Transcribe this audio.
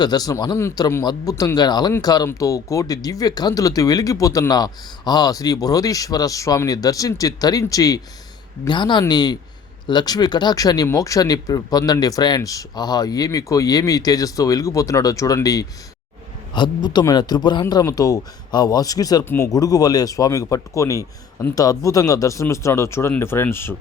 దర్శనం అనంతరం అద్భుతంగా అలంకారంతో కోటి దివ్య కాంతులతో వెలిగిపోతున్న ఆ శ్రీ బృహదీశ్వర స్వామిని దర్శించి తరించి జ్ఞానాన్ని, లక్ష్మీ కటాక్షాన్ని, మోక్షాన్ని పొందండి ఫ్రెండ్స్. ఆహా, ఏమి తేజస్తో వెలిగిపోతున్నాడో చూడండి. అద్భుతమైన త్రిపురాంధ్రముతో ఆ వాసుకి సర్పము గొడుగు వలె స్వామికి పట్టుకొని అంత అద్భుతంగా దర్శనమిస్తున్నాడో చూడండి ఫ్రెండ్స్.